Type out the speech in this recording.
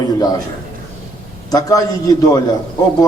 Ляже. Така її доля, о.